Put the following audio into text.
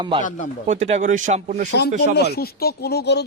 Number. 4 number. প্রতিটা গরু সম্পূর্ণ সুস্থ সবল। সম্পূর্ণ সুস্থ, কোনো গরু।